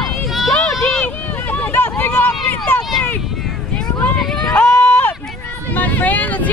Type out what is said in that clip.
Go, D! Nothing off it, nothing! Up! Come on, Fran, let's